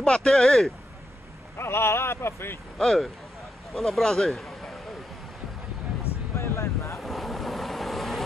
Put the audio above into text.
Bater aí! Tá lá, lá pra frente. Aí, manda brasa aí. Isso não vai lá nada.